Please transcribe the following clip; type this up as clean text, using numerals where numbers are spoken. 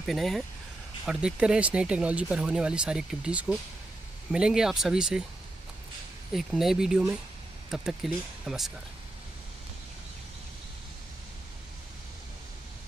पे नए हैं और देखते रहें इस नई टेक्नोलॉजी पर होने वाली सारी एक्टिविटीज़ को। मिलेंगे आप सभी से एक नए वीडियो में, तब तक के लिए नमस्कार।